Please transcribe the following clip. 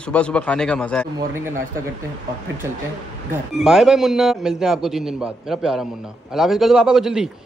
सुबह सुबह खाने का मजा है। तो मॉर्निंग का नाश्ता करते हैं और फिर चलते हैं घर। बाय बाय मुन्ना, मिलते हैं आपको 3 दिन बाद। मेरा प्यारा मुन्ना, अल्लाह हाफिज़ कर दो पापा को जल्दी।